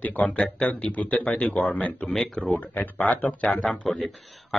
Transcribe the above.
The contractor deputed by the government to make road as part of Chardham project.